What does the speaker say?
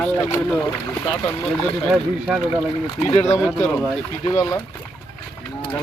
পিঠের দাম হচ্ছে পিঠে বেলা।